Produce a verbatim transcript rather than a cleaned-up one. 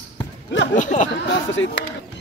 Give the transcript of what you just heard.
Pasa sa.